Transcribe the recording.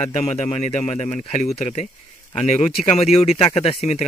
दमादमाने दमादमाने खाली उतरते. आणि रुचिकामध्ये एवढी ताकद असते मित्रांनो.